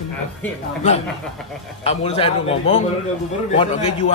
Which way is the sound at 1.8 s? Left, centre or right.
Centre.